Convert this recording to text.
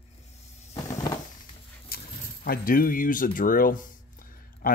I do use a drill. I